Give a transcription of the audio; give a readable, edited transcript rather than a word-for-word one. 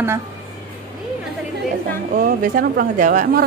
Mana? Oh, biasanya pulang ke Jawa. Emang.